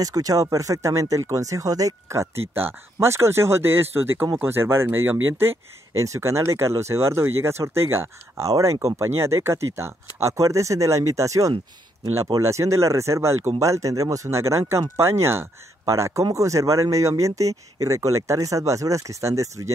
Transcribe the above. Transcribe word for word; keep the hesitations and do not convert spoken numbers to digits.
Escuchado perfectamente el consejo de Catita. Más consejos de estos de cómo conservar el medio ambiente en su canal de Carlos Eduardo Villegas Ortega, ahora en compañía de Catita. Acuérdense de la invitación. En la población de la Reserva del Cumbal tendremos una gran campaña para cómo conservar el medio ambiente y recolectar esas basuras que están destruyendo.